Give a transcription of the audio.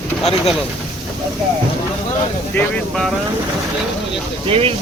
तारीख झालं. 23/12 23.